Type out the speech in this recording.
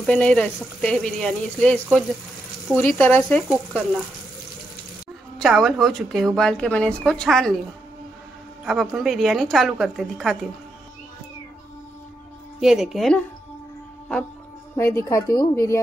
पे नहीं रह सकते हैं बिरयानी, इसलिए इसको पूरी तरह से कुक करना। चावल हो चुके हैं, उबाल के मैंने इसको छान ली। अब अपन बिरयानी चालू करते दिखाती हूँ। ये देखिए, है ना, अब मैं दिखाती हूँ बिरयानी।